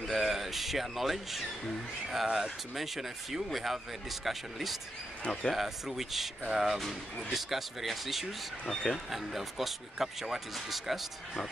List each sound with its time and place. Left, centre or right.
0.0 s speech: centre
5.2 s speech: left
5.5 s speech: centre
6.8 s speech: centre
7.3 s speech: centre
8.6 s speech: centre
9.1 s speech: centre